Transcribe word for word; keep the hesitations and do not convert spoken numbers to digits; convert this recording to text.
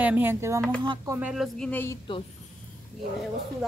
Mi gente, vamos a comer los guineitos. Guineo.